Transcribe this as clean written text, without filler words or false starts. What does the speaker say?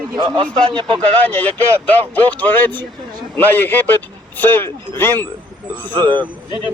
Останнє покарання, яке дав Бог Творець на Єгипет, це він.